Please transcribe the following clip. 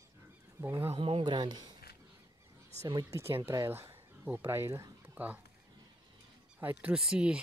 Bom, eu vou arrumar um grande. Isso é muito pequeno pra ela. Ou pra ele, né? Pro carro. Aí trouxe.